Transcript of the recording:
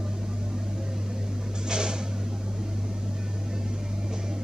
(no speech)